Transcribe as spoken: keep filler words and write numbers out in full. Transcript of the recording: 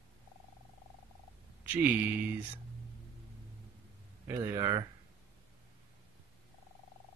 Jeez. There they are.